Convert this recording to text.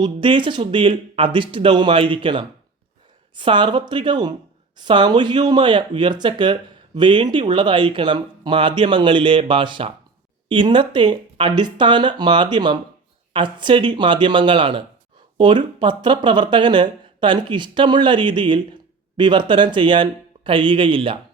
ഉദ്ദേശശുദ്ധിയിൽ അധിഷ്ഠിതവുമായിരിക്കണം. സാർവത്രികവും സാമൂഹികവുമായ ഉയർച്ചയ്ക്ക് വേണ്ടിയുള്ളതായിരിക്കണം മാധ്യമങ്ങളിലെ ഭാഷ. ഇന്നത്തെ അടിസ്ഥാന മാധ്യമം അച്ചടി മാധ്യമങ്ങളാണ്. ഒരു പത്രപ്രവർത്തകന് തനിക്കിഷ്ടമുള്ള രീതിയിൽ വിവർത്തനം ചെയ്യാൻ കഴിയുകയില്ല.